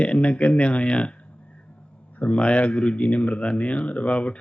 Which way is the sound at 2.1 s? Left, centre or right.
Left.